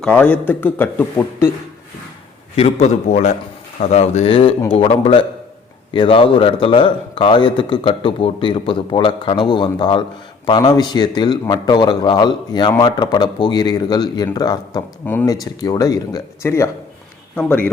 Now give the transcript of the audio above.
காயத்துக்கு கட்டுப்போட்டு இருப்பது போல, அதாவது உங்கள் உடம்புல ஏதாவது ஒரு இடத்துல காயத்துக்கு கட்டு போட்டு இருப்பது போல கனவு வந்தால் பண விஷயத்தில் மற்றவர்களால் ஏமாற்றப்பட போகிறீர்கள் என்று அர்த்தம். முன்னெச்சரிக்கையோடு இருங்க, சரியா? நம்பர்.